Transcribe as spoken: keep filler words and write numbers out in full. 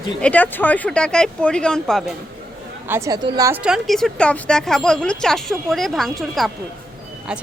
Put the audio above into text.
এটা ছয়শো টাকায় পরিগাউন পাবেন। আচ্ছা, তো লাস্ট অন কিছু টপস দেখাবো, এগুলো চারশো করে, ভাঙচুর কাপড়। আচ্ছা।